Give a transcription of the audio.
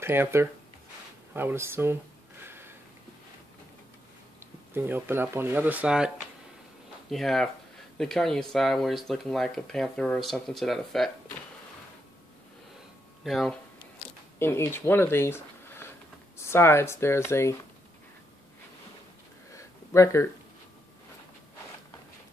Panther, I would assume. Then you open up on the other side, you have the Kanye side where it's looking like a panther or something to that effect. Now, in each one of these sides, there's a record.